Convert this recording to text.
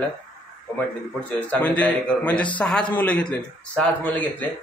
मग म्हटलं की पुढच्या वेळेस चांगली तयारी करून या. म्हणजे सहाच मुलं घेतलेले? सहाच मुलं घेतले.